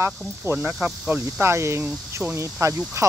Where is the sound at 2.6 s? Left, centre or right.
Right.